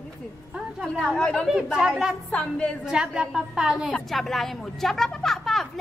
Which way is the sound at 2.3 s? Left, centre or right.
Centre.